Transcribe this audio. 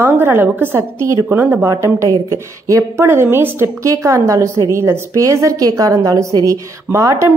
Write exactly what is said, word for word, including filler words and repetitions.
தாங்குற அளவுக்கு சக்தி இருக்கணும் இந்த பாட்டம் டயருக்கு. எப்பொழுதுமே ஸ்டெப் கேக்காக இருந்தாலும் சரி, இல்லை ஸ்பேசர் கேக்காக இருந்தாலும் சரி, பாட்டம்.